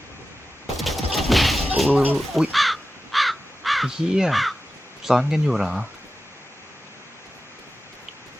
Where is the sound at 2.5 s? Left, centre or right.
Centre.